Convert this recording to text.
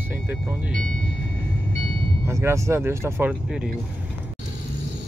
Sem ter pra onde ir. Mas graças a Deus tá fora de perigo.